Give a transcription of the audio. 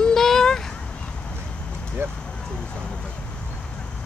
There? Yep.